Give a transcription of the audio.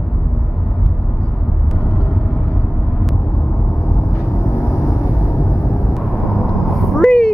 Free!